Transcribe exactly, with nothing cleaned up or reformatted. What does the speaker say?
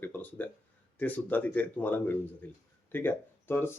Paper असू द्या, ते सुद्धा तिथे तुम्हाला मिळून जातील. ठीक आहे. तर.